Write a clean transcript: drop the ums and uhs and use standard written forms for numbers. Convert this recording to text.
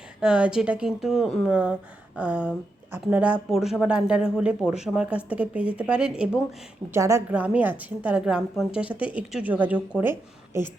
যেটা কিন্তু আপনারা পৌরসভার আন্ডারে হলে পৌরসভার কাছ থেকে পেয়ে যেতে পারেন এবং যারা গ্রামে আছেন তারা গ্রাম পঞ্চায়েতের সাথে একটু যোগাযোগ করে এই।